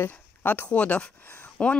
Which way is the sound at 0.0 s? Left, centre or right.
Left.